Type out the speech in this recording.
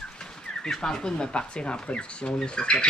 Puis je pense pas de me partir en production, là, ce serait.